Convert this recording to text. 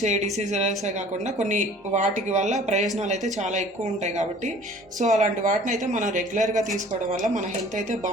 Diseases కాకుండా కొన్ని వాటికి వల్ల ప్రయోజనాలు అయితే చాలా ఎక్కువ ఉంటాయి కాబట్టి సో అలాంటి వాటిని అయితే మనం రెగ్యులర్గా తీసుకోవడం వల్ల మన హెల్త్ అయితే.